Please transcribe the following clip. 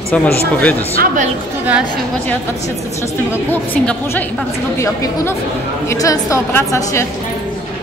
Co możesz powiedzieć? Abel, która się urodziła w 2013 roku w Singapurze i bardzo lubi opiekunów i często obraca się.